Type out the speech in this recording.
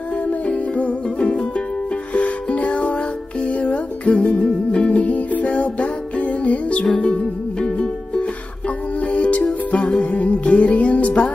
I'm able. Now Rocky Raccoon, he fell back in his room, only to find Gideon's